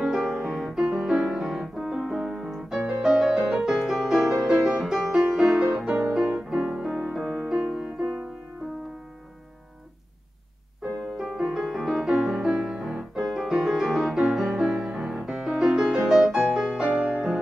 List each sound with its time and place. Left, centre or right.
0.1 s music: centre
6.3 s music: centre
10.8 s music: centre